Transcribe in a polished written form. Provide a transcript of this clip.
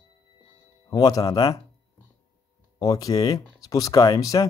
Вот она, да? Окей, спускаемся.